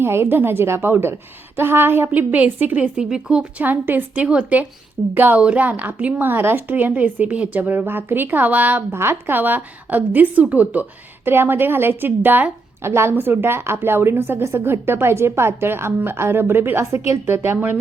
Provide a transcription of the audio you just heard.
आहे धनाजिरा पावडर. तर हा आहे आपली बेसिक रेसिपी, खूप छान टेस्टी होते. गावरान आपली महाराष्ट्रीयन रेसिपी. ह्याच्याबरोबर भाकरी खावा, भात खावा, अगदीच सूट होतो. तर यामध्ये घालायची डाळ, लाल मसूर डाळ, आपल्या आवडीनुसार कसं घट्ट पाहिजे, पातळ, रबरबीत असं केलं, त्यामुळे.